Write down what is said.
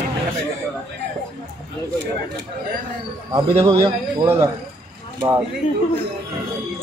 आप भी देखो भैया थोड़ा सा बस।